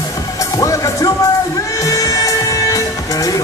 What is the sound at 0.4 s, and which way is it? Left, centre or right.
Music, left.